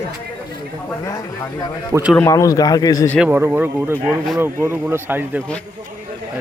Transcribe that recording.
প্রচুর মানুষ গ্রাহক এসেছে। বড় বড় গরুগুলো সাইজ দেখুন।